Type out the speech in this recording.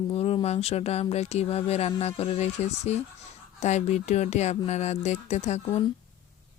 গরুর মাংসটা আমরা কিভাবে রান্না করে রেখেছি, তাই ভিডিওটি আপনারা দেখতে থাকুন।